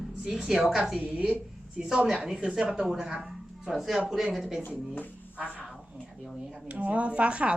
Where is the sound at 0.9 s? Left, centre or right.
Right.